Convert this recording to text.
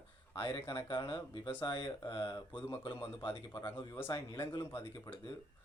ஆயிரக்கணக்கான விவசாய பொதுமக்களும் வந்து பாதிக்கப்படுறாங்க. விவசாய நிலங்களும் பாதிக்கப்படுது.